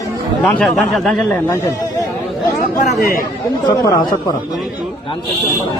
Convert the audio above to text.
ডানসাল ডানসাল ডানসাল lane ডানসাল। Chakpara Chakpara.